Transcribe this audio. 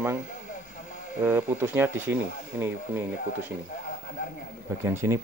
Memang putusnya di sini. Ini putus ini. Bagian sini.